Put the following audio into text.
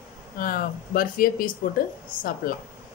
பர்ஃபியை piece போட்டு சாப்பிட்லாம்.